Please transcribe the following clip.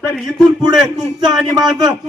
तर इथून पुढे तुमचं आणि माझं.